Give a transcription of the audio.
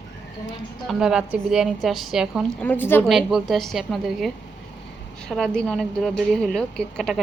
আমরা রাত্রে বিদায় নিতে আসছি এখন। গুড নাইট বলতে আসছি আপনাদেরকে। সারাদিন অনেক দৌড়াদৌড়ি হলো, কেক কাটাকাটি।